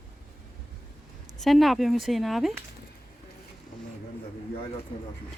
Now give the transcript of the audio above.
Sen ne yapıyorsun Hüseyin abi? Vallahi ben de bir yayla uğraşmış.